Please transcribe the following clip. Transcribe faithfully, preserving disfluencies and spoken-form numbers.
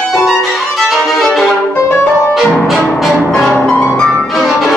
(no speech)